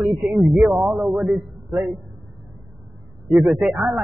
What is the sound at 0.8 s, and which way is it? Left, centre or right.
Speech, centre.